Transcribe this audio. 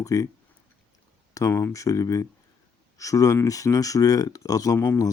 Çok iyi. Tamam, şöyle bir şuranın üstüne şuraya atlamam lazım.